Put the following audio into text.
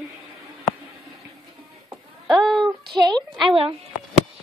Okay, I will.